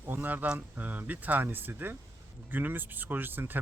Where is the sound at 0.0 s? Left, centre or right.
Right.